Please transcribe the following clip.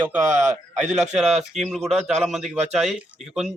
ఒక 5 లక్షల స్కీములు కూడా చాలా మందికి వచ్చాయి. ఇక.